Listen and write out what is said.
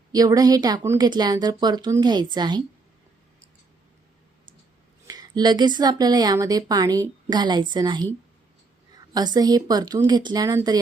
एवढं हे टाकून घेतल्यानंतर परतून घ्यायचं आहे. लगेचच आपल्याला यामध्ये पाणी घालायचं नाही. असं हे परतून घेतल्यानंतर.